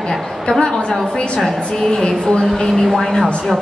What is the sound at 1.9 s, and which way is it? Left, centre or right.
Speech, left.